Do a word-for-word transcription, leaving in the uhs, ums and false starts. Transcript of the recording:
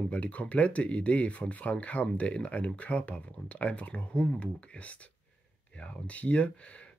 Weil die komplette Idee von Frank Hamm, der in einem Körper wohnt, einfach nur Humbug ist. Ja, und hier